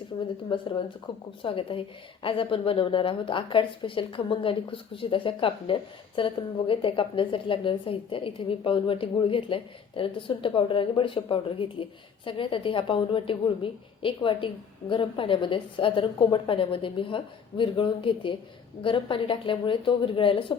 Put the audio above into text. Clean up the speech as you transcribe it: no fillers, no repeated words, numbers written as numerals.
रेसिपीमध्ये तुम्हा सर्वांचं खूप खूप स्वागत आहे. आज आपण बनवणार आहोत आखाड स्पेशल खमंग आणि खुसखुशीत अशा कापण्या. चला तर मग बघूया त्या कापण्यांसाठी लागणारे साहित्य. इथे मी पाऊण वाटी गूळ घेतलाय, त्यानंतर सुंठ पावडर आणि बडीशेप पावडर घेतली. सगळ्यात आधी हा पाऊण वाटी गूळ मी एक वाटी गरम पाण्यामध्ये, साधारण कोमट पाण्यामध्ये मी हा विरघळून घेते. गरम पाणी टाकल्यामुळे तो विरघळायला सोपा.